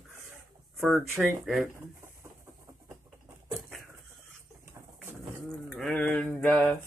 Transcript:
For treatment. And,